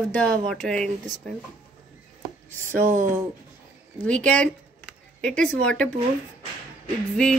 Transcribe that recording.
The water in this pen. So we can, it is waterproof. We